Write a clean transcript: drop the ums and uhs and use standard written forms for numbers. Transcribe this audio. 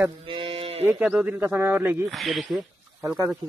1 या 2 दिन का समय और लेगी। ये देखिए हल्का सा।